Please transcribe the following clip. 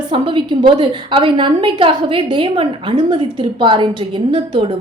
சம்பவிக்கும் போது அவை நன்மைக்காகவே தேவன் அனுமதித்திருப்பார் என்ற எண்ணத்தோடு.